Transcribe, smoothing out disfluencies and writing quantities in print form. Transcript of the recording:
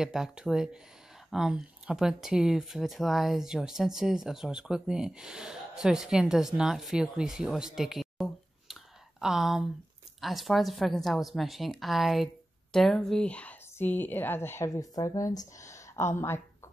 Get back to it. Helping to fertilize your senses, absorbs quickly, so your skin does not feel greasy or sticky. As far as the fragrance I was mentioning, I didn't really see it as a heavy fragrance. I